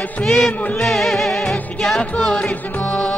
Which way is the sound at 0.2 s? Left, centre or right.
Centre.